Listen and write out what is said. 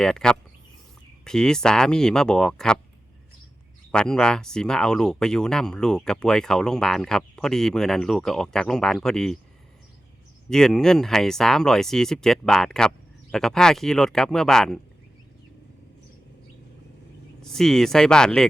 8 ครับ ผีสามีมาบอกครับ ฝันว่าสิมาเอาลูกไปอยู่นำลูกก็ป่วยเข้าโรงพยาบาลครับ พอดีมื้อนั้นลูกก็ออกจากโรงพยาบาลพอดี ยื่นเงินให้347 บาทครับ แล้วก็พาขี่รถกลับเมื่อบ้าน สี่ใส่บ้านเลข